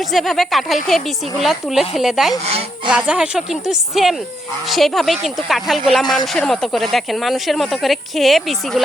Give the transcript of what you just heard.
যেভাবে কাঁঠাল খেয়ে বিচিগুলা তুলে ফেলে দেয়, রাজাহাঁসও কিন্তু সেম সেইভাবেই কিন্তু কাঁঠালগুলা মানুষের মতো করে দেখেন, মানুষের মতো করে খেয়ে বিচিগুলা।